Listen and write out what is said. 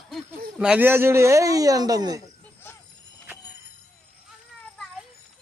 Nadia చూడు ఏ అంటుంది.